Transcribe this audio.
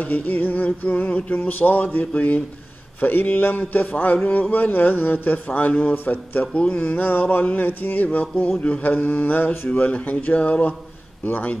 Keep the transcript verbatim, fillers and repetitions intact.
إن كنتم صادقين. فإن لم تفعلوا ولن تفعلوا فاتقوا النار التي وقودها الناس والحجارة. أعدت.